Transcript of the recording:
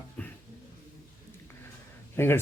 நீங்கள்.